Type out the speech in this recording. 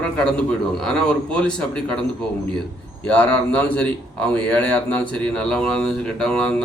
கடந்து போயிடுவாங்க. ஆனால் ஒரு போலீஸ் அப்படி கடந்து போக முடியாது. யாராக இருந்தாலும் சரி, அவங்க ஏழையாக இருந்தாலும் சரி, நல்லவங்களாக இருந்தாலும் சரி, கெட்டவங்களாக இருந்தாலும்.